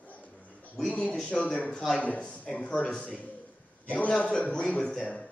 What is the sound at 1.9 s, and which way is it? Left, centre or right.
Speech, left.